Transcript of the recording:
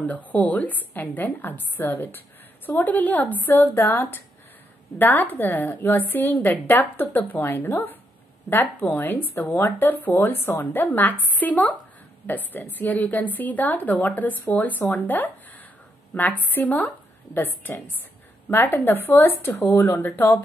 The holes and then observe it. So what will you observe that? You are seeing the depth of the point, you know, that points the water falls on the maximum distance. Here you can see that the water is falls on the maximum distance. But in the first hole on the top